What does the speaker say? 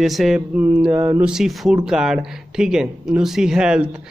जैसे नुसी food card, ठीक है, नुसी हेल्थ।